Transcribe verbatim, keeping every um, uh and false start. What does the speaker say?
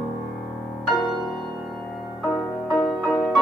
(no speech)